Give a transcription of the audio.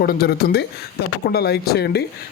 జరుగుతుంది. తప్పకుండా లైక్ చేయండి.